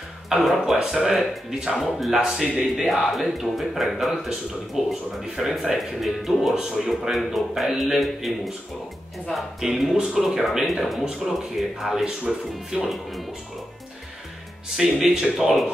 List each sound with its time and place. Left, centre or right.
0.3 s speech: centre
2.8 s speech: centre
14.8 s speech: centre